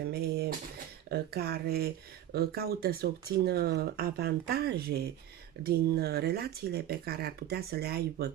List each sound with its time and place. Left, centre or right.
0.0 s dishes: right
1.0 s speech: right